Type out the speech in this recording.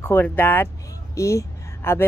Acordar e